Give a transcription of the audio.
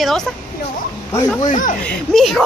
Miedosa? No. Ay, güey. Mijo.